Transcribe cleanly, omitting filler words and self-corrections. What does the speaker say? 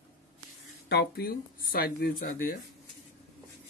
Top view, side views are there.